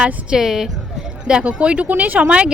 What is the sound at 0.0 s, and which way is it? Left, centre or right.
Speech, right.